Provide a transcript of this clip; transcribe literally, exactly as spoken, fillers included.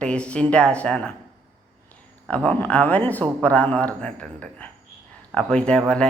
ടേസ്റ്റിന്റെ ആശാനാണ്. അപ്പം അവൻ സൂപ്പറാന്ന് പറഞ്ഞിട്ടുണ്ട്. അപ്പോൾ ഇതേപോലെ.